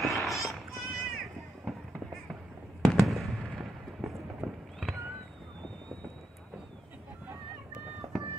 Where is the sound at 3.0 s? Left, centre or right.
Centre.